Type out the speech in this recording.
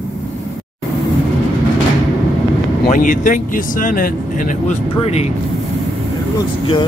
When you think you sent it and it was pretty, it looks good.